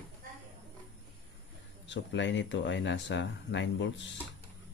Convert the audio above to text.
Supply nito ay nasa 9 volts.